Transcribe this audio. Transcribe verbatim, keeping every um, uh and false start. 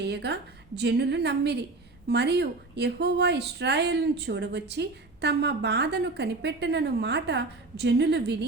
చేయగా జనులు నమ్మిరి. మరియు యెహోవా ఇశ్రాయేలును చూడవచ్చి తమ బాధను కనిపెట్టెనను మాట జనులు విని.